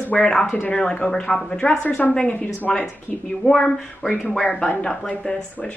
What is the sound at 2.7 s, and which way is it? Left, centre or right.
Speech, centre.